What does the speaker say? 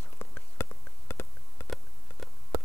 Sleep.